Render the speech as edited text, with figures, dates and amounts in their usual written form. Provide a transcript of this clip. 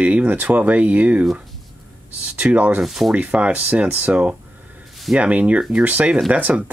Even the 12AU is $2.45. So yeah, I mean, you're saving. That's a